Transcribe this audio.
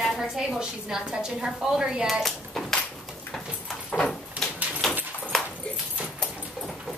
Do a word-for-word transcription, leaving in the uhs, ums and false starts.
At her table, she's not touching her folder yet.